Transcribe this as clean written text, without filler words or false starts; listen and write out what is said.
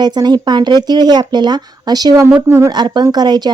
नाही. पांढरे तीळ हे आपल्याला शिवामूठ म्हणून अर्पण करायचे.